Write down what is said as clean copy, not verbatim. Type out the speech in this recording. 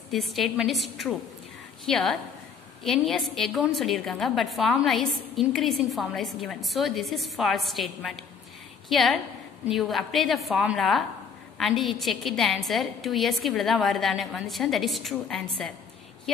This statement is true. Here n years ago சொல்லியிருக்காங்க, but formula is increasing formula is given. So this is false statement. Here you apply the formula and you check it the answer. 2 years இவ்வளோ தான் வருதான்னு வந்துச்சுன்னா that is true answer.